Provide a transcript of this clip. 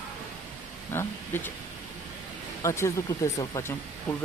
Da? Deci acest lucru trebuie să-l facem.